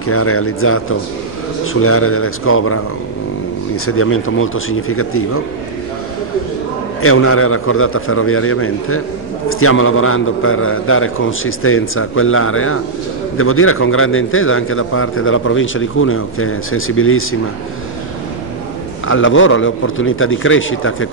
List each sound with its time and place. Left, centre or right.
0.0 s a man's voice: left
7.0 s a man's voice: left
19.0 s a man's voice: left